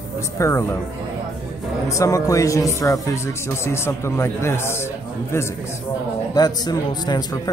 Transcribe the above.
is parallel. In some equations throughout physics, you'll see something like this in physics. That symbol stands for